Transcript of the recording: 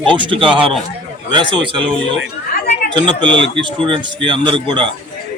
పౌష్టికాహారం వేసవి సెలవుల్లో చిన్నపిల్లలకి, స్టూడెంట్స్కి అందరికి కూడా.